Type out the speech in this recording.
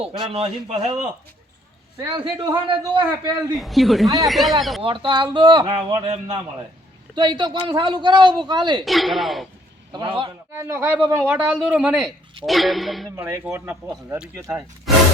પેલા નોશીન પાછા તો. પેલથી ડોહાને જોવે હે પેલથી. આયા પેલા તો વોટ તો હાલ દો. ના, વોટ એમ ના મળે. તો ઈ તો કામ ચાલુ કરાવો બુ કાલે. કરાવો. તમારે વોટ નો ખાય પણ વોટ હાલ દો મને. વોટ એમ એમ નહીં મળે, એક વોટના 5000 રૂપિયા થાય.